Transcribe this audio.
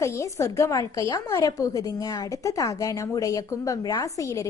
சொர்க்க வாழ்க்கையா மாறப்போகுதுங்க. அடுத்ததாக நம்முடைய கும்பம் ராசியில்.